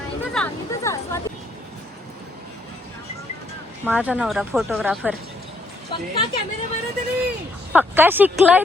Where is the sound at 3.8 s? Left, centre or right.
Centre.